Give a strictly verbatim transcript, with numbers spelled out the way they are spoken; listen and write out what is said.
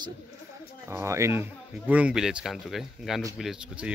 In Gurung village Ghandruk है। गान्द्रुक भिलेजको चाहिँ।